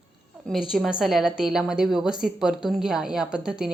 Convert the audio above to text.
मिरची मसाल्याला तेलामध्ये व्यवस्थित परतून घ्या या पद्धतीने.